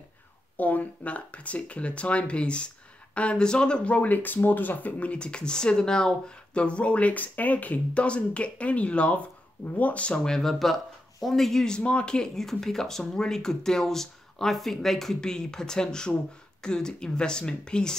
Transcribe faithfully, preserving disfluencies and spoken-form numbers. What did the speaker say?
On that particular timepiece. And there's other Rolex models I think we need to consider now. The Rolex Air King doesn't get any love whatsoever, but on the used market, you can pick up some really good deals. I think they could be potential good investment pieces.